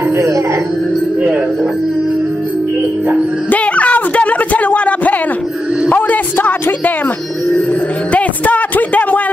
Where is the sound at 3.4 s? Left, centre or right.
Left.